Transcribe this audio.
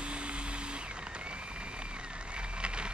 (no speech)